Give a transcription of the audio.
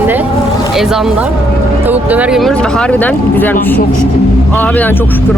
Ezanda tavuk döner gömüyoruz ve harbiden güzelmiş. Çok şükür. Harbiden çok şükür.